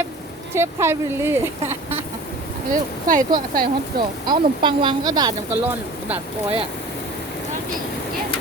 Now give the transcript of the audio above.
เชฟไควิลลี่ ใส่ตัวใส่ฮอทดอกเอาขนมปังวางกระดาษอย่างกระล่อนกระดาษฟอยล์อ่ะ Hva?